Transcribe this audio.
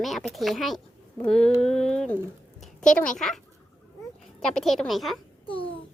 แม่เอาไปเทให้บืนเทตรงไหนคะ จะไปเทตรงไหนคะ